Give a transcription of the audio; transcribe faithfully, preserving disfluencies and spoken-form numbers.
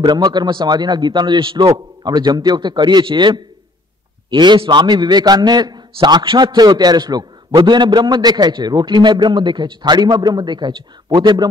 બ્રહ્મકર્મ સમાધિના ગીતાનો જે શ્લોક આપણે જમતી વખતે કરીએ છીએ, એ સ્વામી વિવેકાનંદને સાક્ષાત થયો ત્યારે શ્લોક. બધું એને બ્રહ્મ દેખાય છે, રોટલીમાં બ્રહ્મ દેખાય છે, થાળીમાં બ્રહ્મ દેખાય છે, પોતે બ્રહ્મ.